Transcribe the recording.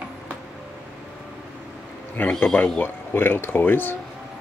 I'm gonna go by what? Whale Toys.